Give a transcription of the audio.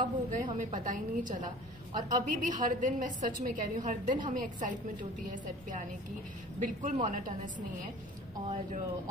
हो गए हमें पता ही नहीं चला। और अभी भी हर दिन, मैं सच में कह रही हूँ, हर दिन हमें एक्साइटमेंट होती है सेट पे आने की, बिल्कुल मोनोटोनस नहीं है। और।